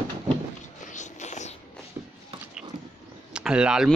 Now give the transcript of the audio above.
লাল।